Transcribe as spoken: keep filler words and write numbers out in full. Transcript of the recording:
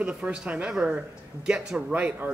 For the first time ever, get to write our